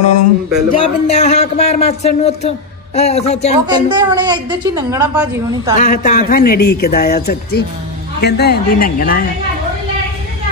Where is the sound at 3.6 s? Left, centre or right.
Centre.